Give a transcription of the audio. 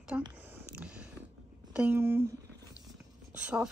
Tá? Tem um soft.